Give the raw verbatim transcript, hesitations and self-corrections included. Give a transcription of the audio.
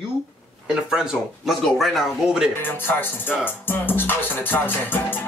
You in the friend zone. Let's go right now. Go over there. Them toxins. Yeah. Sports in the top ten.